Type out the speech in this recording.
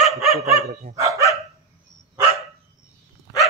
इसको पाल के रखे हैं।